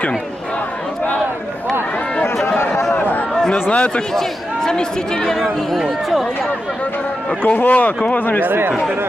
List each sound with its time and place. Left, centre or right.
2.9 s a sound: left
3.5 s speech: left
4.1 s speech: centre
7.4 s speech: left
8.4 s speech: right